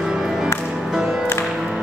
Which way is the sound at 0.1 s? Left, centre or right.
Centre.